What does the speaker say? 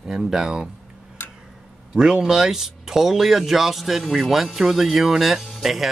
And down. Real nice, totally adjusted. We went through the unit. It